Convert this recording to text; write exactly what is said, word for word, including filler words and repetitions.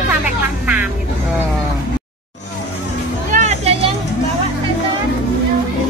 Sampai kelas enam gitu. Oh. Ya, ada yang bawa.